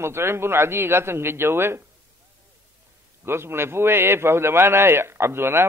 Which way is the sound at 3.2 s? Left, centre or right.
Right.